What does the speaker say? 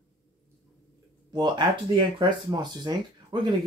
Well, after the end credits of Monsters, Inc., we're going to